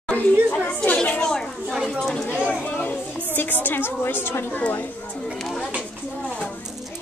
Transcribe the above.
24. 24. 6 times 4 is 24.